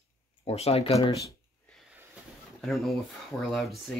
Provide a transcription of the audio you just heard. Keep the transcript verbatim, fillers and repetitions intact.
Or side cutters. I don't know if we're allowed to say.